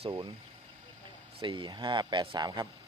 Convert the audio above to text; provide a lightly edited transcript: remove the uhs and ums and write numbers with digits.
04583 ครับ